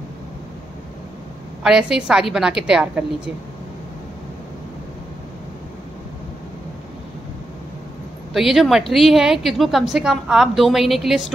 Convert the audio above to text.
और ऐसे ही सारी बना के तैयार कर लीजिए। तो ये जो मठरी है कि इसको कम से कम आप 2 महीने के लिए।